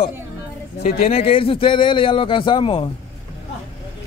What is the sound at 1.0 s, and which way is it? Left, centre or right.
Speech, left.